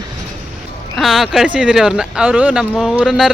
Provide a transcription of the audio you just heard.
ಹಾಂ, ಕಳಿಸಿದ್ರಿ ಅವ್ರನ್ನ. ಅವರು ನಮ್ಮ ಊರನ್ನ.